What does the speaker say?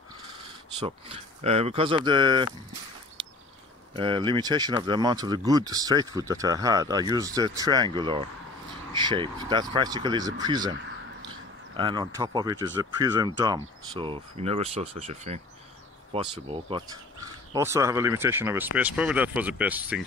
So because of the limitation of the amount of the good straight wood that I had, I used the triangular shape. That practically is a prism, and on top of it is a prism dome. So you never saw such a thing possible. But also I have a limitation of space. Probably that was the best thing.